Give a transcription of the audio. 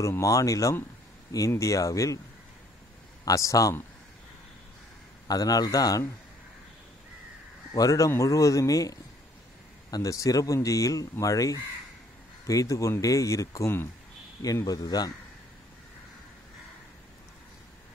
ஒரு மாநிலம் இந்தியாவில் அசாம். அதனால்தான் வருடம் முழுவதுமே அந்த சிரபுஞ்சியில் மழை பெய்து கொண்டே இருக்கும் என்பதுதான்.